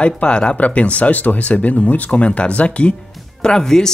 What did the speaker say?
Parar para pensar, eu estou recebendo muitos comentários aqui, para ver.